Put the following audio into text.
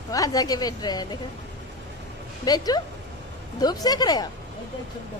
वहां जाके बैठ रहे हैं। देखो बेटू, धूप सेक रहे हो।